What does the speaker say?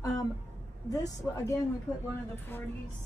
This, again, we put one of the 40s.